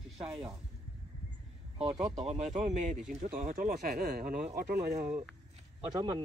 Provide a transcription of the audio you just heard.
Sai rồi. Họ cho tỏ mà cho mẹ thì xin cho tỏ họ cho lò sai nữa, họ nói ở chỗ này ở chỗ mình.